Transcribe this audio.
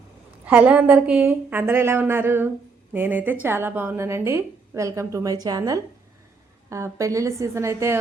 Hello అందరికీ, అందరూ ఎలా ఉన్నారు? నేనైతే చాలా బాగున్నానండి. Welcome to my channel. పెళ్ళిళ్ళ సీజన్ అయితే.